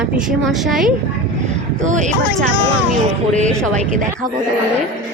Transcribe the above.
পিসে মশাই। তো এবার যাবো আমি ওপরে, সবাইকে দেখাবো তোমাদের।